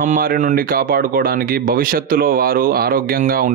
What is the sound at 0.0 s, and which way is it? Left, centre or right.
Speech, right.